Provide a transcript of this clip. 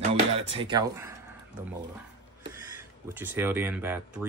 Now we gotta take out the motor, which is held in by three.